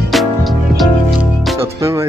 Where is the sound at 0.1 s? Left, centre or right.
Centre.